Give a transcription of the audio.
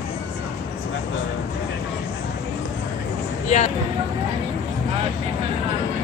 Yeah.